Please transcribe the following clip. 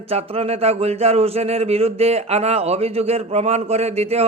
ছাত্রনেতা গুলজার হোসেনের বিরুদ্ধে আনা অভিযোগের প্রমাণ করে দিতে।